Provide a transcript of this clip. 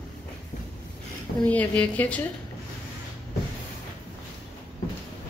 Then you have your kitchen.